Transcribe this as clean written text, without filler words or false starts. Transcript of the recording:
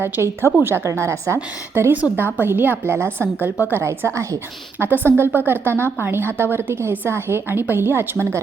इथं पूजा करणार असाल तरीसुद्धा पहिली आपल्याला संकल्प करायचा आहे. आता संकल्प करताना पाणी हातावरती घ्यायचं आहे आणि पहिली आचमन करायचं.